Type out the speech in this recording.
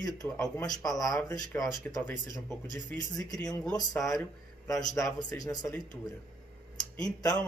Algumas palavras que eu acho que talvez sejam um pouco difíceis e criei um glossário para ajudar vocês nessa leitura. Então,